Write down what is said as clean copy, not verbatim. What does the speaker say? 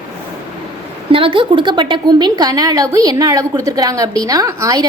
நமக்கு கொடுக்கப்பட்ட கூம்பின் கன அளவு என்ன அளவு கொடுத்துருக்குறாங்க அப்படின்னா 1000